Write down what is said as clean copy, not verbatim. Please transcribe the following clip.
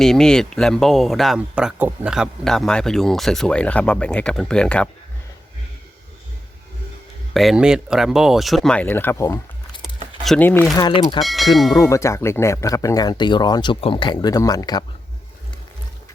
มีมีดแลมโบ้ด้ามประกบนะครับ ด้ามไม้พยุงสวยๆนะครับ มาแบ่งให้กับเพื่อนๆครับ เป็นมีดแรมโบ้ชุดใหม่เลยนะครับผม ชุดนี้มี 5 เล่มครับ ขึ้นรูปมาจากเหล็กแหนบนะครับ เป็นงานตีร้อนชุบคมแข็งด้วยน้ำมันครับ